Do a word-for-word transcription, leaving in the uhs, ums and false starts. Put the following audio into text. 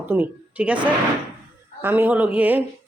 তুমি, ঠিক আছে? আমি হলো গিয়ে।